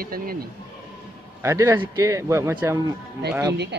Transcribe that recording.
Kaitan dengan ni. Adalah sikit buat macam Lighting dia kan?